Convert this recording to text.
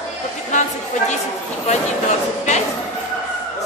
По 15, по 10 и по 1,25.